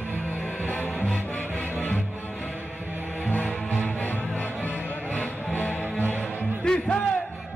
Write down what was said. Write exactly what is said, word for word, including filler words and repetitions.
Dice.